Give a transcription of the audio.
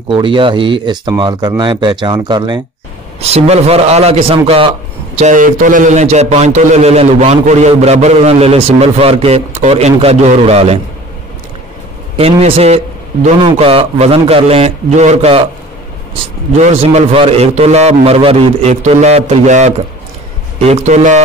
कोड़िया ही इस्तेमाल करना है, पहचान कर लें। सिंबल फॉर आला किस्म का, चाहे 1 तोले ले लें चाहे 5 तोले ले लें, लुबान कोड़िया भी बराबर वजन ले लें सिंबल फॉर के, और इनका जोहर उड़ा लें। इनमें से दोनों का वज़न कर लें। जोहर सिंबल फॉर 1 तोला, मरवारीद 1 तोला, तरियाक 1 तोला।